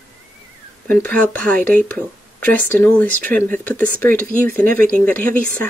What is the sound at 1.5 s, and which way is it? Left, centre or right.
Speech, centre.